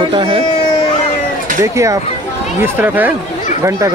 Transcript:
होता है। देखिए आप, इस तरफ है घंटा।